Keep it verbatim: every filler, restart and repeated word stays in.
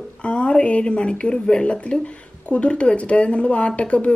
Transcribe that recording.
ആറ് ഏഴ് മണിക്കൂർ വെള്ളത്തിൽ കുതിർത്ത് വെച്ചിട്ട്, അതായത് നമ്മൾ വാട്ടക്കപ്പ്.